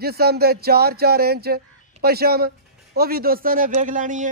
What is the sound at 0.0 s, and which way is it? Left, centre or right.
Speech, right.